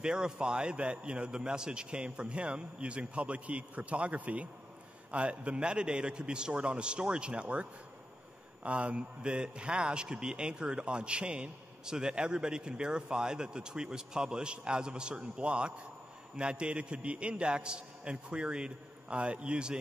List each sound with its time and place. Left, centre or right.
0.0 s a man's voice: centre
8.6 s a man's voice: right